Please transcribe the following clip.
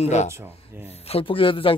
그렇죠. 예. 살포기 해도.